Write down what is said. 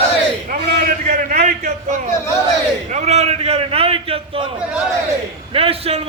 రమణారెడ్డి గారి నాయకత్వం, రమణారెడ్డి గారి నాయకత్వం. నేషనల్.